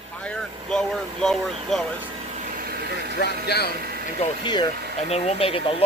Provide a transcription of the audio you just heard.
Higher, lower, lower, lowest. We're going to drop down and go here, and then we'll make it the